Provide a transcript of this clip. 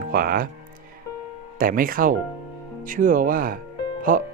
ขวา แต่ไม่เข้า เชื่อว่าเพราะ